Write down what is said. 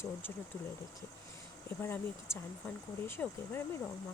ওর জন্য তুলে রেখে। এবার আমি কি চান ফান করে এসে ওকে এবার আমি রং।